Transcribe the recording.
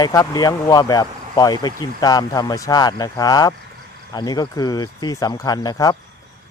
ครับเลี้ยงวัวแบบปล่อยไปกินตามธรรมชาตินะครับ อันนี้ก็คือที่สำคัญนะครับ